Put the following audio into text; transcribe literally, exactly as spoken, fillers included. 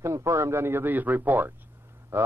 Confirmed any of these reports.